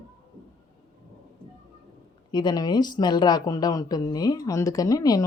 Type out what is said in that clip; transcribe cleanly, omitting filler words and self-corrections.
ఇదనేవి smell రాకుండా ఉంటుంది. అందుకని నేను.